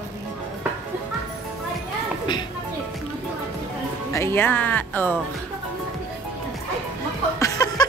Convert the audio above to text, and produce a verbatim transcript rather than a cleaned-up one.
Ayan, oh.